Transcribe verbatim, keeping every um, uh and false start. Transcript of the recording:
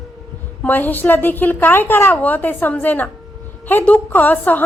महेशला देखील काय करावं ते समजेना. हे दुःख सहन.